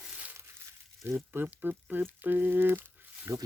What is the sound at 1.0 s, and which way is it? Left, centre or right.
Speech, right.